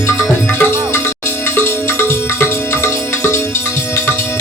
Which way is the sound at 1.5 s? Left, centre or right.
Left.